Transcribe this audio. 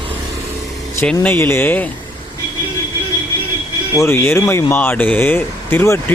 சென்னையிலே ஒரு எருமை மாடு.